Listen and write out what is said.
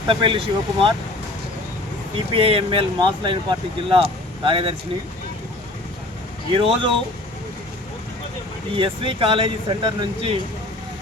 Kothapalli Shivakumar, CPIML mass line party జిల్లా కార్యదర్శిని. ఈరోజు ఈ SV college centre నుంచి